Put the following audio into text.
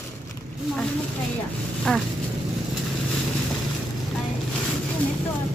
À.